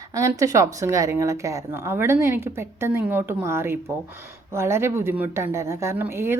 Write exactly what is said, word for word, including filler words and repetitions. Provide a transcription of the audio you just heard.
അങ്ങനത്തെ ഷോപ്സും കാര്യങ്ങളൊക്കെ ആയിരുന്നു. അവിടെ നിന്ന് എനിക്ക് പെട്ടെന്ന് ഇങ്ങോട്ട് മാറിയപ്പോൾ വളരെ ബുദ്ധിമുട്ടുണ്ടായിരുന്നു. കാരണം ഏത്.